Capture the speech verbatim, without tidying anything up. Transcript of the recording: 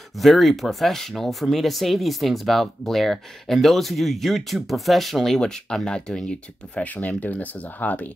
Very professional for me to say these things about Blair. And those who do YouTube professionally, which I'm not doing YouTube professionally, I'm doing this as a hobby.